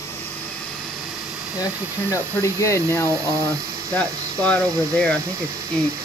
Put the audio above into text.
It actually turned out pretty good. Now, that spot over there, I think it's ink.